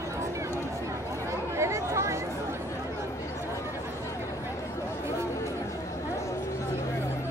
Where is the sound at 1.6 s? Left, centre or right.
Right.